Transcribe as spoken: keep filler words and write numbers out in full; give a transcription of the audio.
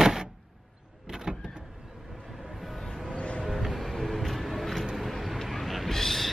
Nice.